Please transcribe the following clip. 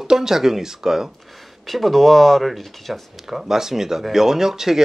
어떤 작용이 있을까요? 피부 노화를 일으키지 않습니까? 맞습니다. 네. 면역 체계.